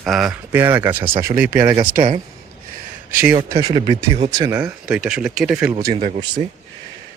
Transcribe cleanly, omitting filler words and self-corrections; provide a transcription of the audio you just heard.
পেয়ারা গাছ আছে। আসলে এই পেয়ারা গাছটা সেই অর্থে আসলে বৃদ্ধি হচ্ছে না, তো এটা আসলে কেটে ফেলবো চিন্তা করছি।